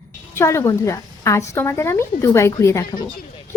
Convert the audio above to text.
চলো বন্ধুরা, আজ তোমাদের আমি দুবাই ঘুরিয়ে দেখাবো।